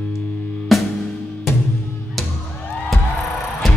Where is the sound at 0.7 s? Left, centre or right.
Centre.